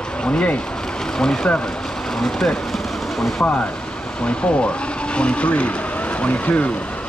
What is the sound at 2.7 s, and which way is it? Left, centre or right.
Vehicle, centre.